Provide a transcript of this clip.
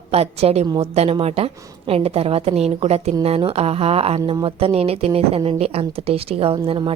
పచ్చడి ముద్ద అనమాట. అండ్ తర్వాత నేను కూడా తిన్నాను. ఆహా, అన్నం మొత్తం నేనే తినేసానండి, అంత టేస్టీగా ఉందన్నమాట.